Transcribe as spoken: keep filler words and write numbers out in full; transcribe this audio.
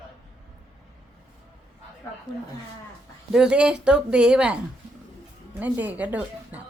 ขอบคุณค่ะ ดูสิตุ๊กดีป่ะ ไม่ดีก็ดู